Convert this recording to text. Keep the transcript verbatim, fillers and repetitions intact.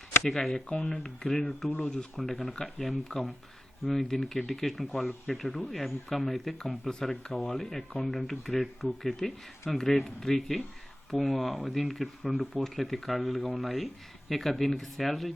ఇక accountant grade టూలో చూసుకుంటే కనుక ఎంకామ్, దీనికి ఎడ్యుకేషన్ క్వాలిఫికేటెడ్ ఎంకామ్ అయితే కంపల్సరీ కావాలి. అకౌంటెంట్ గ్రేడ్ టూకి అయితే, గ్రేడ్ త్రీకి దీనికి రెండు పోస్టులు అయితే ఖాళీలుగా ఉన్నాయి. ఇక దీనికి శాలరీ.